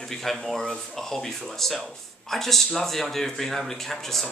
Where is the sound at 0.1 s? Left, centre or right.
Centre.